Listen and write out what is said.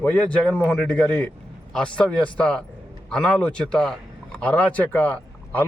YS Jaganmohan Reddy గారి అస్తవ్యస్త, అనాలోచిత, అరాచక.